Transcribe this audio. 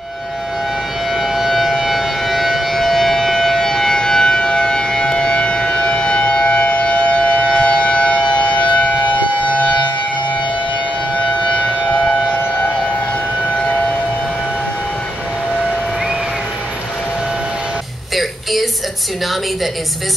There is a tsunami that is visible.